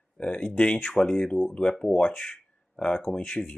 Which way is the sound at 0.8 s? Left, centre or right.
Centre.